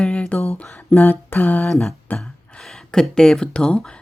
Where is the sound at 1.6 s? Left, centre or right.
Centre.